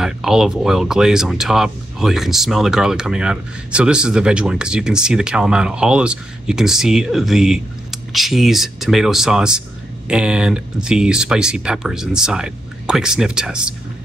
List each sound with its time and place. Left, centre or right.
0.0 s speech: centre